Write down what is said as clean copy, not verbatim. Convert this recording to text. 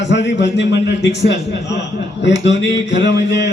भजनी मंडळ डिक्सल हे दोन्ही खरं म्हणजे.